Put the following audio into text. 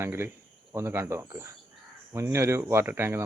ഒന്ന് കണ്ടു നോക്ക്. മുന്നേ ഒരു വാട്ടർ ടാങ്ക്.